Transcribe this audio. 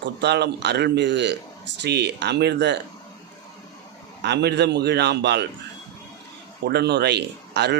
குத்தாலம் அருள்மிகு ஸ்ரீ அமிர்தமுகிழாம்பாள் உடனுறை அருள்.